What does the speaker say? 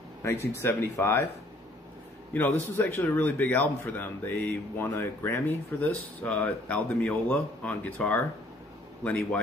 1975. You know, this was actually a really big album for them. They won a Grammy for this. Al Di Meola on guitar, Lenny